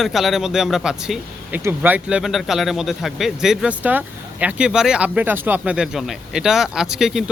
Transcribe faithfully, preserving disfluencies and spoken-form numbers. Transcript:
কালারের মধ্যে আমরা পাচ্ছি, একটু ব্রাইট ল্যাভেন্ডার কালারের মধ্যে থাকবে। যে ড্রেসটা একেবারে আপডেট আসলো আপনাদের জন্য, এটা আজকে কিন্তু।